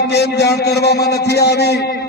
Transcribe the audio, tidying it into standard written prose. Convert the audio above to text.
કેમ જાણ કરવામાં નથી આવી?